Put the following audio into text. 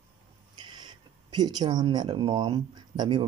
ភាគច្រើនអ្នកដឹកនាំដែលមាន